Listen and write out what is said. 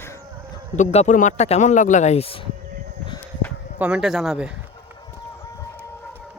দুর্গাপুর মাঠটা কেমন লাগলো গাইস, কমেন্টে জানাবে।